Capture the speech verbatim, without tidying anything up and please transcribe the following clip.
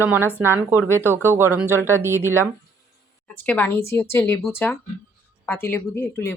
মনা স্নান করবে, তো ওকেও গরম জলটা দিয়ে দিলাম। আজকে বানিয়েছি হচ্ছে লেবু চা, পাতি লেবু দিয়ে একটু লেবু।